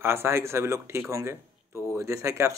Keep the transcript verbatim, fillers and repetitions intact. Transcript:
आशा है कि सभी लोग ठीक होंगे। तो जैसा कि आप।